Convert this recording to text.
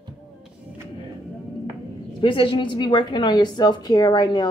Spirit says you need to be working on your self-care right now.